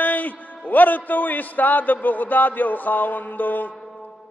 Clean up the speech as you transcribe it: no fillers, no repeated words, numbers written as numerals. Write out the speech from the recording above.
ورته وی ستا د بغداد یو خاوندو.